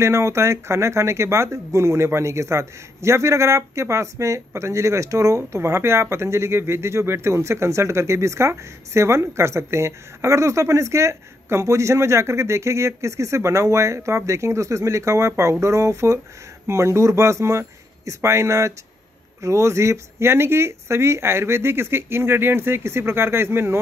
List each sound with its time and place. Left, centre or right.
0.0 s speech: right